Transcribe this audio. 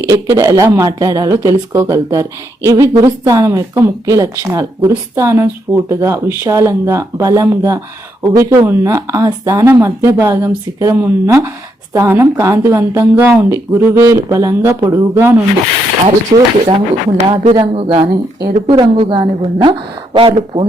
ఎక్కడ ఎలా మాట్లాడాలో తెలుసుకోగలుగుతారు. ఇవి గురుస్థానం యొక్క ముఖ్య లక్షణాలు. గురుస్థానం స్ఫూటుగా, విశాలంగా, బలంగా ఉబికి ఉన్న ఆ స్థానం మధ్య భాగం శిఖరం ఉన్న స్థానం కాంతివంతంగా ఉండి గురువేలు బలంగా పొడవుగా నుండి అరచేతి రంగు గులాబీ రంగు గాని ఎరుపు రంగు గాని ఉన్న వాళ్ళు.